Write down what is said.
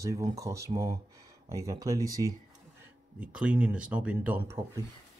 Even cost more, and you can clearly see the cleaning has not been done properly.